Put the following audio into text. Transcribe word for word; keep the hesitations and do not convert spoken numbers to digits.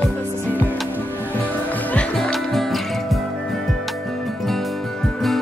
Want us to see there.